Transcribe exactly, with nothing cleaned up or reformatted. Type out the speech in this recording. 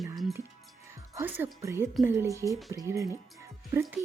ನಾಂದಿ, ಹೊಸ ಪ್ರಯತ್ನಗಳಿಗೆ ಪ್ರೇರಣೆ. ಪ್ರತಿ.